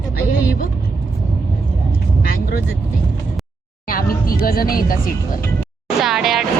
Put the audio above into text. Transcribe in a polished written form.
आई, ही बघ, मँग्रोज आहेत ते. आम्ही तिघ जण एका सीटवर. 8:30.